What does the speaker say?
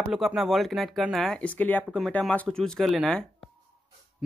आप लोग को अपना वॉलेट कनेक्ट करना है। इसके लिए आप लोग को मेटामास्क को चूज कर लेना है।